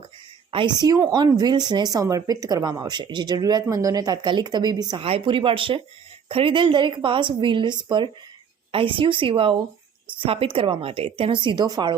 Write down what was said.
ICU on વ્હીલ્સને સમર્પિત કરવામાં આવશે, જે જરૂરિયાતમંદોને તાત્કાલિક તબીબી સહાય પૂરી પાડશે. ખરીદેલ દરેક પાસ વ્હીલ્સ પર આઈસીયુ સેવાઓ સ્થાપિત કરવા માટે તેનો સીધો ફાળો.